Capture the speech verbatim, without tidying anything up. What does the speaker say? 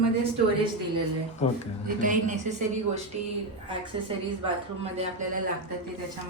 मध्ये स्टोरेज दिलेलं आहे. ओके जे काही नेसेसरी गोष्टी, ॲक्सेसरीज बाथरूम मध्ये आपल्याला लागतात ते त्याच्यामध्ये.